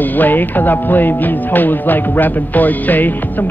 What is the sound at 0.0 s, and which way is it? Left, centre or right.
Speech, left.